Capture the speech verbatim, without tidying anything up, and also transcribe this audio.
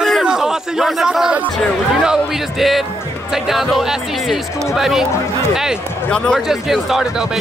So I'll see y'all next time. You know what we just did? Take down a little S E C school, baby. Hey, we're just getting started though, baby.